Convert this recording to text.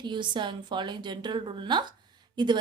Use following general ரூல்னா இது.